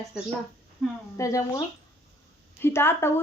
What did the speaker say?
असतात ना, त्याच्यामुळं इथं आता.